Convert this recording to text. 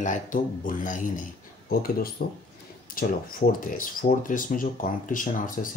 Like तो भूलना ही नहीं। ओके दोस्तों, चलो फोर्थ रेस में जो कॉम्पिटिशन हॉर्सेस।